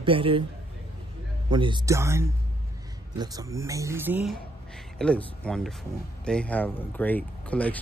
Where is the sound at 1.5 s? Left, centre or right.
Centre.